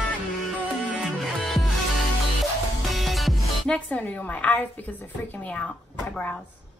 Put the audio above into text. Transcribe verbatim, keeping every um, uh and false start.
Next, I'm gonna do my eyes because they're freaking me out, my brows.